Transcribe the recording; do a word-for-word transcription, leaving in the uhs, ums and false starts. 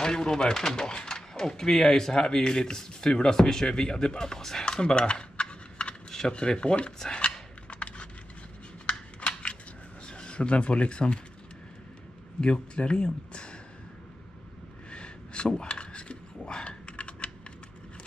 Det här gjorde hon verkligen bra. Och vi är ju så här, vi är ju lite fula så vi kör V D bara på så här. Sen bara köttar vi på lite så här. Så den får liksom guckla rent. Så ska vi gå.